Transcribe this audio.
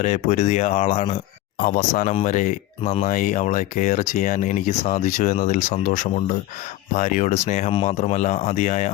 വരെ പൊരുതിയ ആളാണ്. അവസാനം വരെ നന്നായി അവളെ കെയർ ചെയ്യാൻ എനിക്ക് സാധിച്ചു എന്നതിൽ സന്തോഷമുണ്ട്. ഭാര്യയോട് സ്നേഹം മാത്രമല്ല, അതിയായ.